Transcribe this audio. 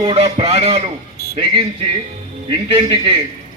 కూడా ప్రాణాలు తెగించి ఇంటింటికి.